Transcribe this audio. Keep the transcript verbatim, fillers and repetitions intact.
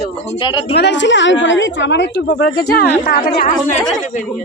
তোমাদের ছিল, আমি বলে দিচ্ছি, আমার একটু বলে গেছে, তাড়াতাড়ি আসতে।